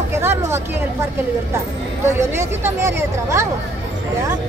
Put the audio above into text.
Quedarlos aquí en el Parque Libertad. Entonces yo necesito mi área de trabajo, ¿ya?